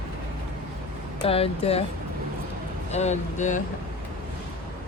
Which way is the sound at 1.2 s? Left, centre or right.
Centre.